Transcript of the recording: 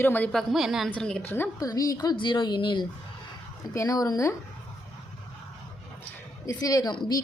மதிப்பாக்கும்போது என்ன ஆன்சர்னு கேட்டுருங்க. இப்போ we equal 0 எனில் இப்போ என்ன வருங்க? திசைவேகம் வி.